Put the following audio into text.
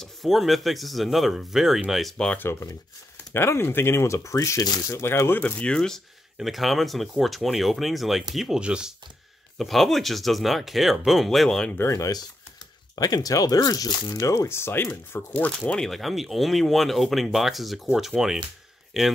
Four mythics. This is another very nice box opening. I don't even think anyone's appreciating these. Like, I look at the views in the comments on the Core 20 openings, and like, people just, the public just does not care. Boom, Leyline, very nice. I can tell there is just no excitement for Core 20. Like, I'm the only one opening boxes of Core 20. And